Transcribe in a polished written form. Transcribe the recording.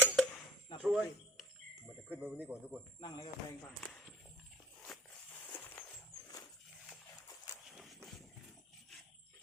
ช่วย มันจะขึ้นมาบนนี้ก่อนทุกคน นั่งแล้วก็แปรงฟัน